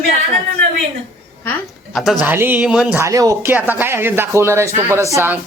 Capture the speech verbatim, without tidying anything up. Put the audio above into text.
तुम्ही आणा ना नवीन. हा. आता झाली ही म्हण, झाले ओके. आता काय ह्याच्यात दाखवणार आहेस तू परत सांग.